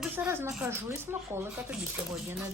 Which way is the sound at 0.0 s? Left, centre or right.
Centre.